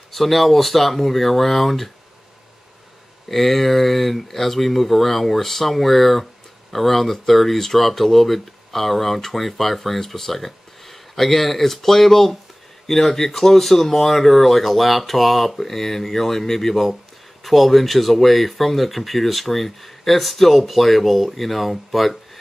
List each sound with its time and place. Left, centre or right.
0.1 s speech: centre
3.3 s speech: centre